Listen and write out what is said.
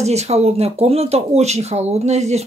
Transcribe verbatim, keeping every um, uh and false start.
Здесь холодная комната, очень холодная. Здесь.